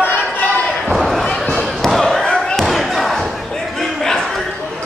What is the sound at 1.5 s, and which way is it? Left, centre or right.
Basketball bounce, centre.